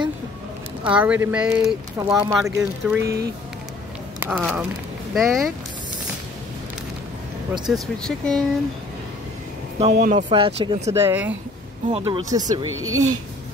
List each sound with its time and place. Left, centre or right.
0.8 s speech: centre
4.2 s speech: centre
7.5 s speech: centre
9.8 s speech: right
12.6 s speech: right